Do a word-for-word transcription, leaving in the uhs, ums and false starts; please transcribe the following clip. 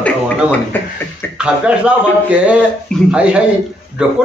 وانا منی۔ خرگش لا بات کے ہائی ہائی ڈکو۔